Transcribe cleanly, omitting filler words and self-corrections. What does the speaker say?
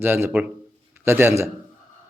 जा, जा, पळ. जा, ते आण जा.